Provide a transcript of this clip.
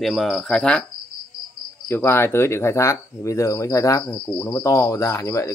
Để mà khai thác, chưa có ai tới để khai thác, thì bây giờ mới khai thác, củ nó mới to và già như vậy.